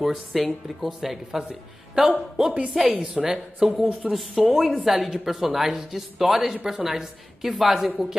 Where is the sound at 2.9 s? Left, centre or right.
Right.